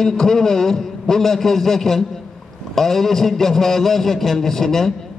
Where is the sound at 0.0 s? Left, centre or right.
Centre.